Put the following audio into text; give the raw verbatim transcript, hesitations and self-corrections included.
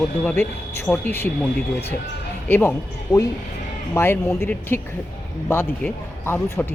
বদ্ধভাবে ছটি শিব মন্দির রয়েছে এবং ওই মায়ের মন্দিরের ঠিক বাঁদিকে আরও ছটি।